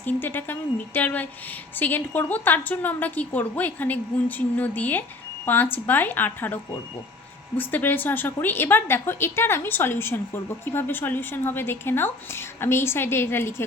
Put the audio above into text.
কিন্তু এটাকে আমি metre by second করব। তার জন্য আমরা কি করব, এখানে গুণ চিহ্ন দিয়ে 5/18 করব। বুঝতে পেরেছো আশা করি। এবার দেখো এটার আমি সলিউশন করব, কিভাবে সলিউশন হবে দেখে নাও। আমি এই সাইডে এটা লিখে।